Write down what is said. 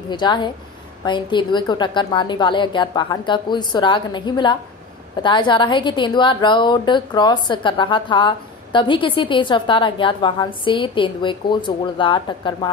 भेजा है। वहीं तेंदुए को टक्कर मारने वाले अज्ञात वाहन का कोई सुराग नहीं मिला। बताया जा रहा है कि तेंदुआ रोड क्रॉस कर रहा था, तभी किसी तेज रफ्तार अज्ञात वाहन से तेंदुए को जोरदार टक्कर मार।